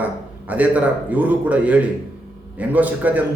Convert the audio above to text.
ಅದೇ ಥರ ಇವ್ರಿಗೂ ಕೂಡ ಹೇಳಿ, ಹೆಂಗೋ ಸಿಕ್ಕತ್ತೆ.